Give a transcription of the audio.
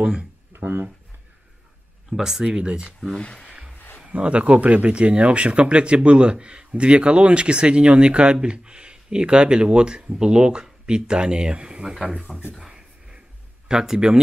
Ну. Басы, видать. Ну. Ну, такое приобретение. В общем, в комплекте было две колоночки, соединенный кабель. И кабель, вот, блок питания. Кабель в компьютер. Как тебе? Мне?